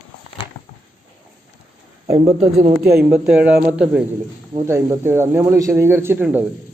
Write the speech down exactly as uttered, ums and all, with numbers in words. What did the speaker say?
അമ്പത്തഞ്ച് നൂറ്റി അമ്പത്തേഴാമത്തെ പേജിൽ, നൂറ്റി അമ്പത്തേഴ് അന്ന് നമ്മൾ വിശദീകരിച്ചിട്ടുണ്ടത്.